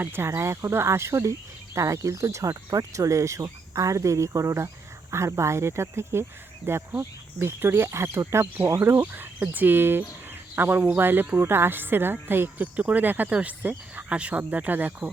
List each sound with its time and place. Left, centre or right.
0.0 s a woman's voice: right